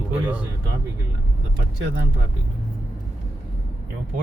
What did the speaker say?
Police traffic இல்லை, இந்த பச்சை தான் டிராஃபிக். இவன்.